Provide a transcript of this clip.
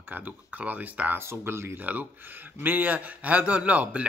هذوك كراريس تاع سوق الليل هذوك. Mais هذا لا.